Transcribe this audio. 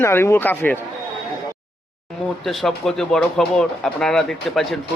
আর ও কাফের। মুহূর্তে সবকতে বড় খবর আপনারা দেখতে পাচ্ছেন।